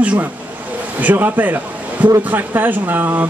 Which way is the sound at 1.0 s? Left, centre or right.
Right.